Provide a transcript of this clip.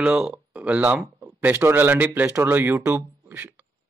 వెళ్దాం. Play store వెళ్ళండి. Play స్టోర్లో యూట్యూబ్.